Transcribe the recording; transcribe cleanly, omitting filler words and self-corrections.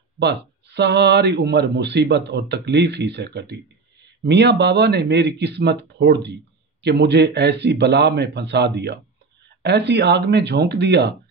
बस सारी उम्र मुसीबत और तकलीफ ही से कटी। मियाँ बाबा ने मेरी किस्मत फोड़ दी कि मुझे ऐसी बला में फंसा दिया, ऐसी आग में झोंक दिया।